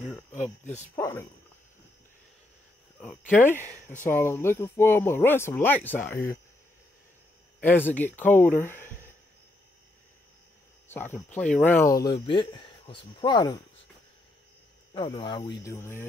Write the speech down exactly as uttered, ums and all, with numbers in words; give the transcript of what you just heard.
Of this product. Okay, that's all I'm looking for. I'm gonna run some lights out here as it get colder, so I can play around a little bit with some products. I don't know how we do, man.